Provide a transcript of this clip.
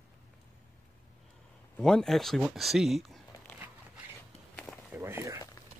One actually went to seed. Right here.